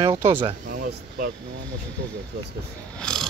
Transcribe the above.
Yoq toza. Hammasi mashina toza, краска si.